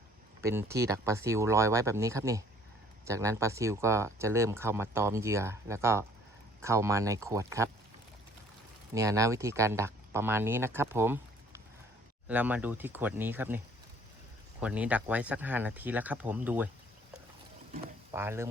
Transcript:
เป็นที่ดักปลาซิวลอยไว้แบบนี้ครับนี่ จากนั้นปลาซิวก็จะเริ่มเข้ามาตอมเหยื่อ แล้วก็เข้ามาในขวดครับ เนี่ยนะวิธีการดักประมาณนี้นะครับผม แล้วมาดูที่ขวดนี้ครับนี่ ขวดนี้ดักไว้สัก5 นาทีแล้วครับผมดู ปลาเริ่ม